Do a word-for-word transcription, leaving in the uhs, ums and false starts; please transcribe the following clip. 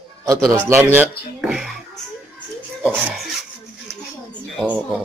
A teraz dla mnie. O, o, o.